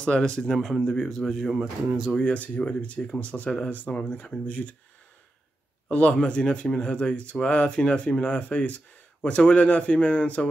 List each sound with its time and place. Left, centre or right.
0.0 s speech: left
0.4 s speech: centre
2.2 s speech: left
5.9 s a man's voice: left